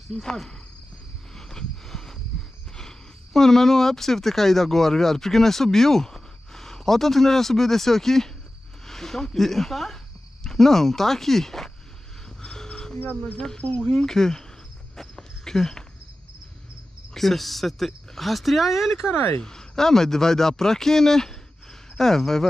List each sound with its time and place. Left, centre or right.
0.2 s speech: centre
1.3 s a sound: centre
3.3 s speech: centre
12.4 s music: centre
13.4 s speech: centre
13.8 s speech: centre
15.0 s walk: centre
17.1 s speech: centre
19.1 s speech: left
19.4 s speech: centre